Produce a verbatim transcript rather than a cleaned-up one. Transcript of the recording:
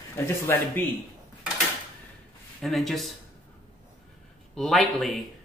And just let it be. And then just lightly.